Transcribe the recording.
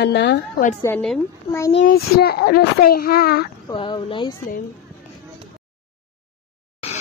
Anna, what's your name? My name is Rosaiha. Wow, nice name.